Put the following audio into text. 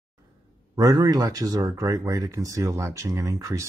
Rotary latches are a great way to conceal latching and increase